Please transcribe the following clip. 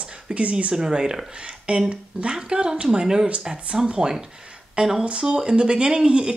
because he's a narrator. And that got onto my nerves at some point. And also in the beginning he